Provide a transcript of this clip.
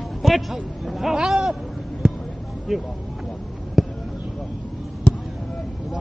Touch. Out. You.